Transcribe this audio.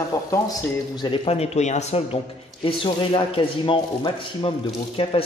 Important, c'est vous n'allez pas nettoyer un sol, donc essorez-la quasiment au maximum de vos capacités.